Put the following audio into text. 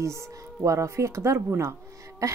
ورفيق دربنا.